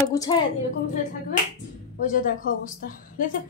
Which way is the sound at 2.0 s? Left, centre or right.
Left.